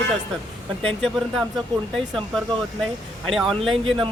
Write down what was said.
असतात, पण त्यांच्यापर्यंत आमचा कोणताही संपर्क होत नाही आणि ऑनलाईन जे नंबर.